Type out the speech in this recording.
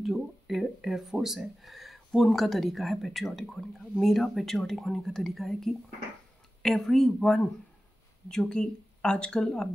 जो एयरफोर्स है, वो उनका तरीका है पेट्रियाटिक होने का। मेरा पेट्रियाटिक होने का तरीका है कि एवरी वन, जो कि आजकल आप।